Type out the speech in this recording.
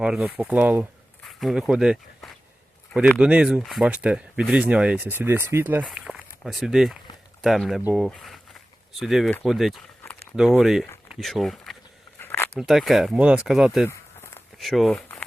Гарно поклало. Ну, виходить, ходив донизу, бачите, відрізняється. Сюди світле, а сюди темне, бо сюди виходить догори йшов. Ну таке, можна сказати, що.